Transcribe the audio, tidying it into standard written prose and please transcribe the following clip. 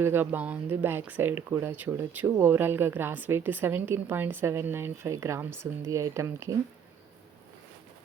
బాగుంది. Back side కూడా చూడొచ్చు. ఓవరాల్గా gross weight 17.795 grams ఉంది ఐటమ్కి.